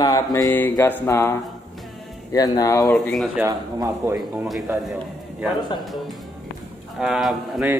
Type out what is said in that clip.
At may gas na. Yan, na working na siya. Umapoy, kung makita nyo. Yan. Para saan to? Ano yun?